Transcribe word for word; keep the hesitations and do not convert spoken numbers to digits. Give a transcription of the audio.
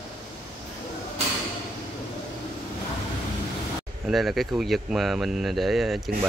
Đây là cái khu vực mà mình để trưng bày.